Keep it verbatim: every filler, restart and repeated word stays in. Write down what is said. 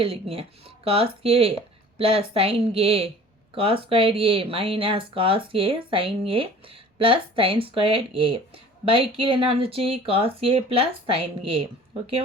எழுதிக்கிங்க. Cos A plus sine A cos square A minus cos A sine A plus sine square A by கீழே என்ன வந்துச்சு? Cos A plus sine A, okay.